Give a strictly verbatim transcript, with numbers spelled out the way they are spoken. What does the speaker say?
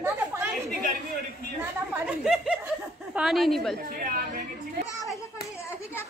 इतनी गर्मी हो रखी है। पानी नहीं बल। ऐसे क्या?